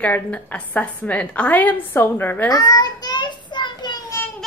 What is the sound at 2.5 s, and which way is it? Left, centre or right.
Child singing, left.